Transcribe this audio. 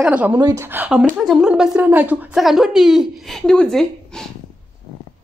Kana zvamunoita hamuna kana chamunondibatsira nacho, saka ndodii? Ndiudzei.